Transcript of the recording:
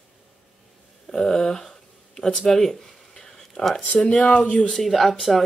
That's about it. Alright, so now you'll see the apps are